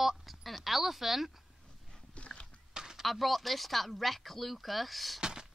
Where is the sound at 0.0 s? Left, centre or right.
Centre.